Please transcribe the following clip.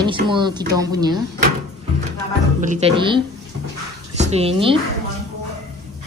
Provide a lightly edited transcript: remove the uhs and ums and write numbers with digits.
Ini semua kita orang punya. Beli tadi. So yang ni.